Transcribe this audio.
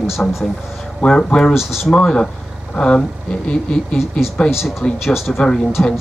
Something, whereas the Smiler is basically just a very intense.